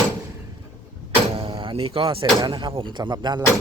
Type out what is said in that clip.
อันนี้ก็เสร็จแล้วนะครับผมสำหรับด้านหลัง